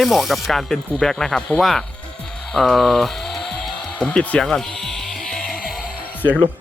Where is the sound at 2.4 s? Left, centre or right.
Centre.